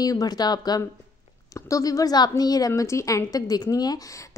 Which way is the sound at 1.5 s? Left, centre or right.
Left.